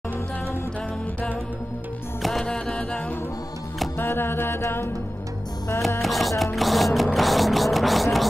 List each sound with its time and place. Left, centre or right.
2.2 s music: centre
4.0 s music: left
5.9 s music: centre